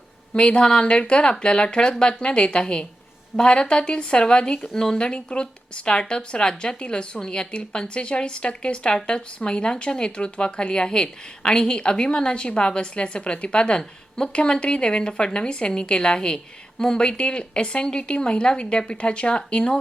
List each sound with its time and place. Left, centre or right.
0.3 s speech: left